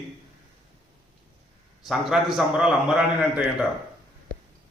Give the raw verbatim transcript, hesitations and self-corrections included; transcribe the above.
సంక్రాంతి సంబరాలు అమ్మరాని అంటే ఏంటారు.